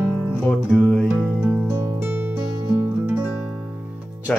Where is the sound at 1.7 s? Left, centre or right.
Right.